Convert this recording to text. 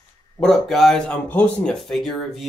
What up, guys? I'm posting a figure review.